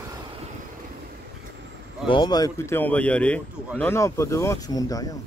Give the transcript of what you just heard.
Bon bah écoutez, on va y aller. Non, non, pas devant, tu montes derrière.